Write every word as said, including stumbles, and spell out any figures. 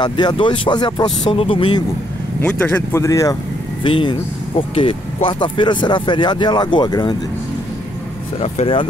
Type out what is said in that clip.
Dia dois fazer a procissão no domingo. Muita gente poderia vir, né? Porque quarta-feira será feriado em Alagoa Grande. Será feriado.